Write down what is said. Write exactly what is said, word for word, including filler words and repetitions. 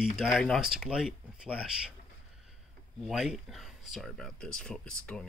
The diagnostic light flash white. Sorry about this, it's going.